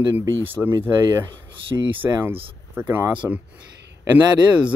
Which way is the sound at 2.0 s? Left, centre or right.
Centre.